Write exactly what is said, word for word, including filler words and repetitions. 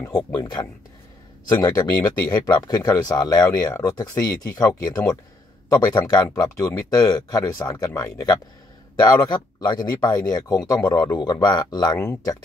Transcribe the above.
หกหมื่น คัน ซึ่งหลังจากมีมติให้ปรับขึ้นค่าโดยสารแล้วเนี่ยรถแท็กซี่ที่เข้าเกณฑ์ทั้งหมดต้องไปทำการปรับจูนมิเตอร์ค่าโดยสารกันใหม่นะครับ แต่เอาละครับหลังจากนี้ไปเนี่ยคงต้องมารอดูกันว่าหลังจาก